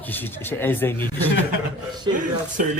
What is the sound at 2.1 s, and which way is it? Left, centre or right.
Speech, centre.